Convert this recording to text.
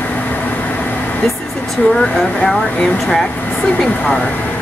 This is a tour of our Amtrak sleeping car.